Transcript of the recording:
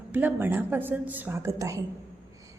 आपलं मनापासून स्वागत आहे.